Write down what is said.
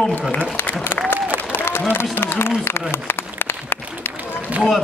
Громко, да? Мы обычно вживую стараемся. Ну ладно.